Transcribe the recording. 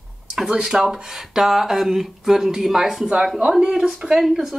Also ich glaube, da würden die meisten sagen, oh nee, das brennt, das